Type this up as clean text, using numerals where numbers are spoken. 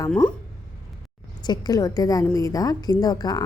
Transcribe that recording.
చెక్కలు ఒత్తే దాని మీద కింద ఒక